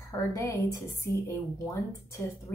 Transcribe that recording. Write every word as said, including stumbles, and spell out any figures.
Per day to see a one to three.